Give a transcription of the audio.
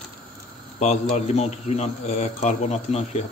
Bazıları limon tuzuyla, karbonatıyla şey.